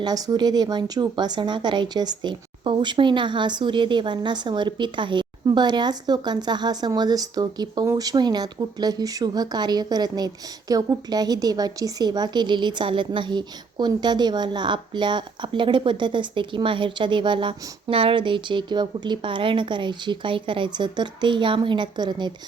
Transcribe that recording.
सूर्यदेवांची उपासना करायची असते. पौष महिना हा सूर्यदेवांना समर्पित आहे. बऱ्याच लोकांचा हा समज असतो की पौष महिन्यात कुठलंही शुभ कार्य करत नाहीत किंवा कुठल्याही देवाची सेवा केलेली चालत नाही. कोणत्या देवाला आपल्याकडे पद्धत असते की माहेरच्या देवाला नारळ द्यायचे किंवा कुठली पारायणं करायची, काही करायचं, तर ते या महिन्यात करत नाहीत.